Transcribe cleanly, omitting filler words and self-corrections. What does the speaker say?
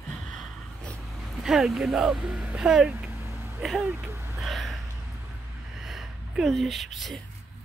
Her gün ağlıyorum, her gün, her gün. Gözyaşım senin.